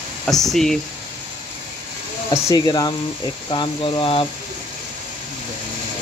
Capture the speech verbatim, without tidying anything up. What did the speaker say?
अस्सी अस्सी ग्राम एक काम करो आप।